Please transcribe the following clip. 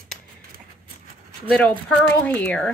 Little pearl here.